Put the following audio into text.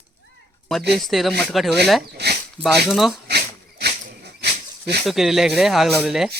मध्येच ते एकदम मटका ठेवलेला आहे, बाजूनं विस्तव केलेला आहे, इकडे आग लावलेली आहे.